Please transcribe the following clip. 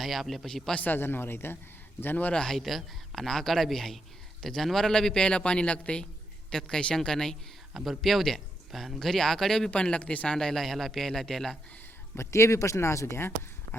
आहे आपल्यापाशी पाच सहा जनावरं आहेत, जनावरं आहेत आणि आकाडा बी आहे. तर जनावराला बी प्यायला पाणी लागतं आहे, त्यात काही शंका नाही. बरं, प्याऊ द्या, पण घरी आकाड्या बी पाणी लागते सांडायला, ह्याला प्यायला त्याला. मग ते बी प्रश्न असू द्या.